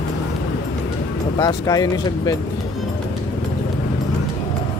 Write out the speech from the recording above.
So taas kayo ni siya bed.